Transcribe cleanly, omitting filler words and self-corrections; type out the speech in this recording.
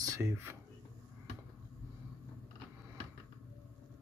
Save.